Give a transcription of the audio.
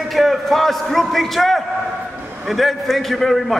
Take a fast group picture, and then thank you very much.